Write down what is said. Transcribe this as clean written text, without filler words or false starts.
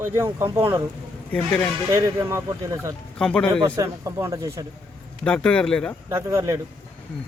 వైద్యం కంపౌండరు. ఏం పేరు? ఏం పేరు? పేరు అయితే మాకు కూడా తెలియదు sir. Compounder. First time compounder చేశాడు. డాక్టర్ గారు లేరా? డాక్టర్ గారు లేడు.